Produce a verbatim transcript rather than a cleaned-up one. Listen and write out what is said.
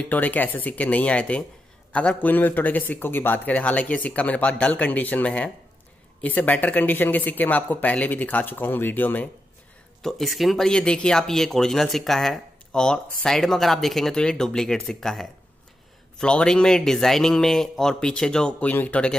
Victoria के ऐसे सिक्के नहीं आए थे। अगर क्वीन विक्टोरिया के सिक्कों की बात करें, हालांकि ये सिक्का मेरे पास डल कंडीशन में है, इससे बेटर कंडीशन के सिक्के मैं आपको पहले भी दिखा चुका हूँ वीडियो में। तो स्क्रीन पर ये देखिए आप, ये एक ओरिजिनल सिक्का है और साइड में अगर आप देखेंगे तो ये डुप्लीकेट सिक्का है। फ्लावरिंग में, डिजाइनिंग में और पीछे जो क्वीन विक्टोरिया के।